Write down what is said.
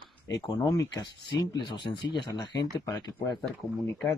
Económicas, simples o sencillas a la gente para que pueda estar comunicada.